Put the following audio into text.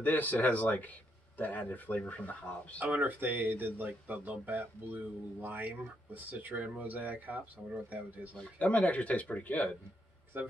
This, it has like that added flavor from the hops. I wonder if they did like the Labatt Blue Lime with Citra and Mosaic hops. I wonder what that would taste like. That might actually taste pretty good. Because I've